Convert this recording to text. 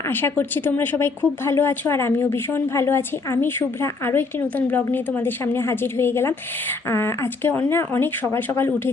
আশা করছি তোমরা সবাই খুব ভালো আছো আর আমিও ভীষণ ভালো আছি। আমি শুভ্রা, আরও একটি নতুন ব্লগ নিয়ে তোমাদের সামনে হাজির হয়ে গেলাম। আজকে অনেক সকাল সকাল উঠে।